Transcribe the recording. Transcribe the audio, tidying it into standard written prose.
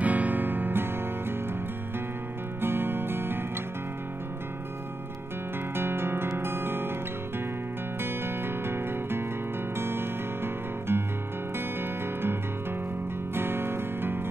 (no speech)